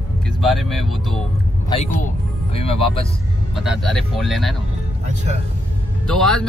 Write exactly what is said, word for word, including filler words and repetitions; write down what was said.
किस बारे में वो तो भाई को अभी मैं वापस बता, अरे फोन लेना है ना। अच्छा। तो आज।